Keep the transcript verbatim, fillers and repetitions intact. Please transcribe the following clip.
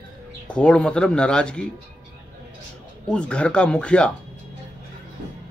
खोड़ मतलब नाराजगी। उस घर का मुखिया।